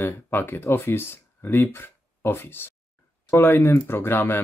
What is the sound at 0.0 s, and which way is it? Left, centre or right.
Speech, left.